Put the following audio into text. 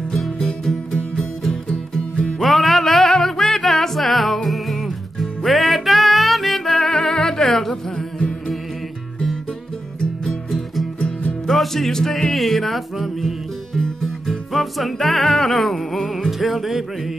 Well, I love is way down south, way down in the Delta Pine. Though she stayed out from me from sundown on till daybreak.